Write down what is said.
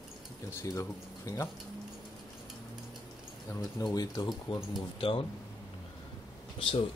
You can see the hook moving up, and with no weight the hook won't move down. So